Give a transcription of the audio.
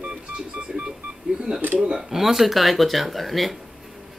きっちりさせるというふうなところが。もうすぐ可愛い子ちゃんからね。